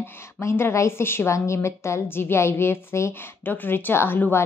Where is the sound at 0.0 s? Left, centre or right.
Left.